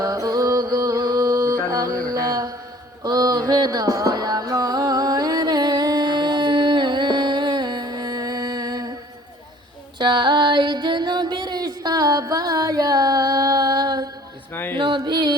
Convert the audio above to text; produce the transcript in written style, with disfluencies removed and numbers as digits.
ও গো আল্লাহ, ও হে দয়াময় রে, চাই যে নবীর সাফায়াত, নবী।